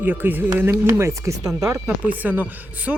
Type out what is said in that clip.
Якийсь німецький стандарт написано.